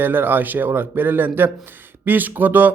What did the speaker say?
AŞ olarak belirlendi. Biz kodu.